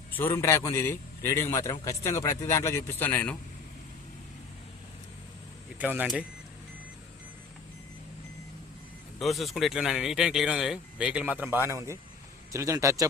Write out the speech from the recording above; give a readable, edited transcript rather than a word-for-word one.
Showroom track ఉంది ఇది. Reading మాత్రం ఖచ్చితంగా ప్రతి దాంట్లో చూపిస్తాను నేను. ఇట్లా ఉందండి. డోర్స్ చూసుకుంటే ఇట్లా ఉన్నాయండి. Neat and clean ఉంది. వెహికల్ మాత్రం బాగానే ఉంది. చిన్న చిన్న టచ్.